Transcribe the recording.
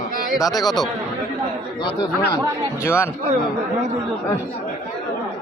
দাঁতে কত? জোয়ান।